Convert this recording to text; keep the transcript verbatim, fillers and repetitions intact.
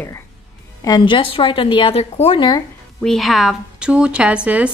And just right on the other corner, we have two chassis.